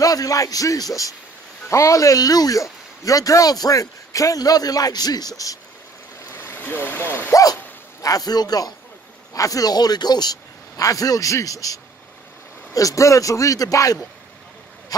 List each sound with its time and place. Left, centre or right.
0.0 s a man's voice: left
6.3 s speech: left
8.0 s speech: left
9.3 s speech: left
10.8 s a man's voice: left
14.9 s a sound: left